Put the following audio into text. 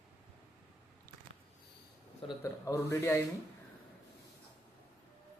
चला तर आवरून रेडी आहे मी.